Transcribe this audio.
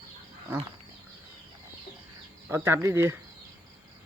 เอาจับดีๆ